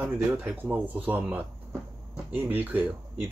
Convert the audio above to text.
함유되어 달콤하고 고소한 맛이 밀크예요. 이.